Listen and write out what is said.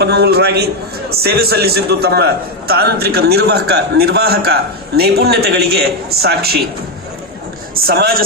ಸಂಪನ್ಮೂಲರಾಗಿ ಸೇವೆ ಸಲ್ಲಿಸಿದ್ದು ತಮ್ಮ ತಾಂತ್ರಿಕ ನಿರ್ವಾಹಕ ನೈಪುಣ್ಯತೆಗಳಿಗೆ ಸಾಕ್ಷಿ. ಸಮಾಜ.